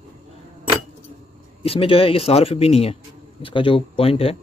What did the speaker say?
इसमें जो है ये शार्प भी नहीं है, इसका जो पॉइंट है।